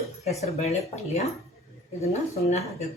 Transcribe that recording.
ಹೆಸರುಬೇಳೆ ಪಲ್ಯ. ಇದನ್ನು ಸುಮ್ಮನೆ ಹಾಗೆ.